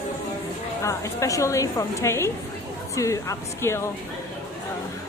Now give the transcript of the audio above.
Especially from TAFE to upscale.